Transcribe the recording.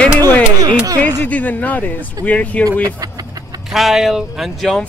Anyway, in case you didn't notice, we're here with Kyle and John.